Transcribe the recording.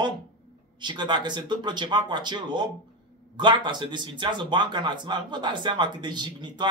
Om și că dacă se întâmplă ceva cu acel om, gata, se desfințează Banca Națională. Nu vă dați seama cât de jignitoare.